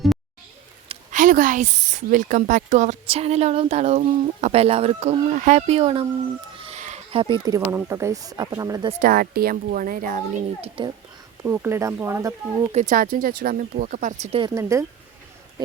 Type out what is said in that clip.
Hello guys, welcome back to our channel Onam താളവും. അപ്പോൾ എല്ലാവർക്കും happy Onam, happy Thiruvonam കേട്ടോ guys. അപ്പോൾ നമ്മളിത് സ്റ്റാർട്ട് ചെയ്യാൻ പോവാണ്. രാവിലെ എണീറ്റിട്ട് പൂക്കളിടാൻ പോവാണ്. പൂവൊക്കെ ചാച്ചും ചാച്ചുടെ അമ്മയും പൂവൊക്കെ പറിച്ചിട്ട് വരുന്നുണ്ട്.